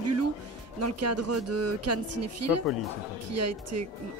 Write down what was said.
Du Loup dans le cadre de Cannes Cinéphile, Pas poli, qui a été.